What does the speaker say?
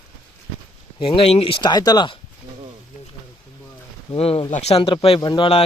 ಹೆಂಗ ಹಿಂಗೆ ಇಷ್ಟ ಆಯ್ತಲ್ಲ. ಲಕ್ಷಾಂತರ ರೂಪಾಯಿ ಬಂಡವಾಳ.